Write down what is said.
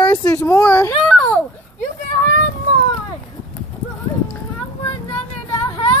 There's more. No! You can have mine. I want none of the